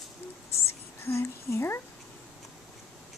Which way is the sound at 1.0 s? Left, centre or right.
Left.